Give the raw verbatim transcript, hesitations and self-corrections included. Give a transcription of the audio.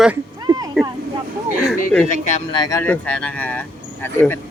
ใช่ค่ะอย่าพูด มีมีกิจกรรมอะไรก็เรียกใช้นะคะ อันนี้เป็น